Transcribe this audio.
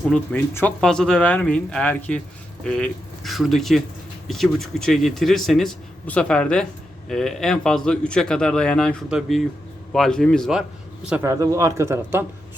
Unutmayın. Çok fazla da vermeyin. Eğer ki şuradaki 2,5-3'e getirirseniz bu sefer de en fazla 3'e kadar dayanan şurada bir valfimiz var. Bu sefer de bu arka taraftan.